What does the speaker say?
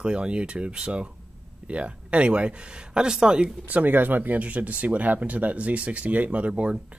On YouTube, so yeah. Anyway, I just thought some of you guys might be interested to see what happened to that Z68 motherboard.